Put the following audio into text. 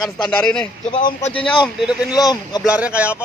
Standar ini. Coba Om kuncinya Om, dihidupin dulu Om. Ngeblarnya kayak apa?